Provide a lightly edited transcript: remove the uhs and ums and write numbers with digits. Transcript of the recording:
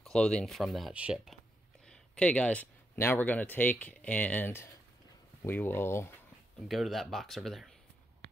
clothing from that ship. Okay, guys, now we're going to take and we will go to that box over there.